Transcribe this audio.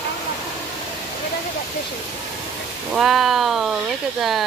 Wow, look at that.